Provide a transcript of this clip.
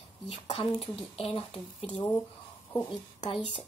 We've come to the end of the video. Hope you guys